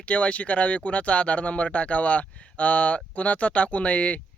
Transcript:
KYC करावे, कुणाचा आधार number टाकावा, कुणाचा टाकू नये.